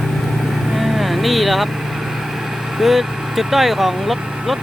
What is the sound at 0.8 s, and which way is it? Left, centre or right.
Vehicle, centre.